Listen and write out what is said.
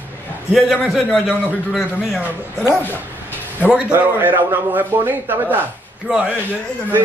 Y ella me enseñó allá una fritura que tenía, Esperanza. Le voy a quitar Pero era una mujer bonita, ¿verdad? ¿Qué va? Ella no.